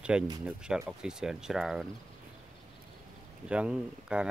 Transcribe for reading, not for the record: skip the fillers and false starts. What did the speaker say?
ចេញនៅខ្យល់អុកស៊ីសែនច្រើនអញ្ចឹងកាល។